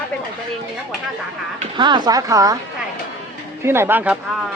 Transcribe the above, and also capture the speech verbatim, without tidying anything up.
เป็นของตัวเองมีทั้งหมดห้าสาขา ห้าสาขา ใช่ ที่ไหนบ้างครับ อ่า